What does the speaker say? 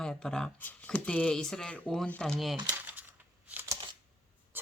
하였더라. 그때에 이스라엘 온 땅에.